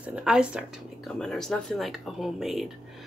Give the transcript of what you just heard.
And I start to make them, and there's nothing like a homemade.